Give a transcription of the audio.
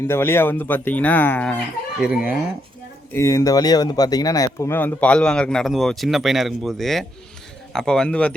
இந்த வழியாக வந்து பார்த்தீங்கன்னா, இருங்க, இந்த வழியாக வந்து பார்த்தீங்கன்னா நான் எப்போவுமே வந்து பால் வாங்குறதுக்கு நடந்து போவேன் சின்ன பையனாக இருக்கும்போது. அப்போ வந்து.